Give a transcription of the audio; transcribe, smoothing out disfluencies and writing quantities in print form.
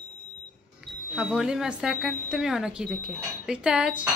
Hevalê me sekin timî hanakî dike. Rîtaç.